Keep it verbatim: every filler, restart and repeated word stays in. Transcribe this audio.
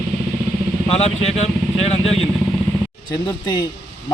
పాలాభిషేకం చేయడం జరిగింది. చందుర్తి.